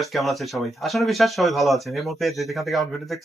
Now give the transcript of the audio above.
কেমন আছেন সবাই? আসলে বিশ্বাস সবাই ভালো আছেন। এই মুহূর্তে যে যেখান থেকে আমার ভিডিও দেখছেন।